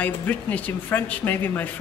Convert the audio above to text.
I've written it in French, maybe my